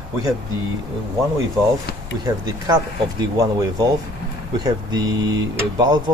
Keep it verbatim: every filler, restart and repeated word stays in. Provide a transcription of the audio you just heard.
We have the one-way valve, we have the cap of the one-way valve, we have the ball valve.